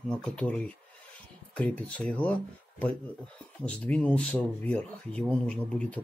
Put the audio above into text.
на который крепится игла, сдвинулся вверх. Его нужно будет